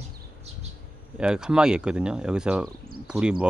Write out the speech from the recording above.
여기 칸막이 있거든요. 여기서 불이.